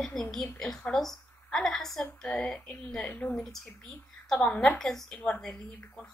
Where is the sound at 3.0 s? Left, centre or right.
Left.